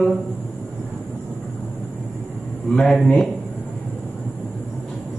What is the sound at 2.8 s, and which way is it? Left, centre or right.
Speech, centre.